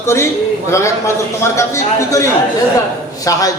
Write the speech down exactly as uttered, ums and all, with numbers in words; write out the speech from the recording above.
করি এবং একমাত্র তোমার কাছে কি করি? সাহায্য।